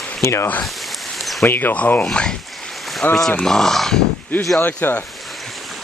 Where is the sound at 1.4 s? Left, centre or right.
Left; by 4.0 s centre.